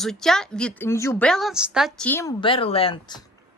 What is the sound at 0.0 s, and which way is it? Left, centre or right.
Speech, centre.